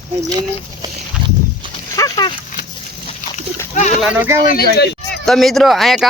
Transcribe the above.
તો મિત્રો, અહીંયા.